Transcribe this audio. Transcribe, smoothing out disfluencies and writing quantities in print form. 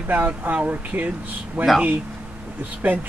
About our kids when No. he spent